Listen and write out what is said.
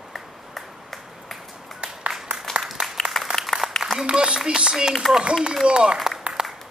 You must be seen for who you are.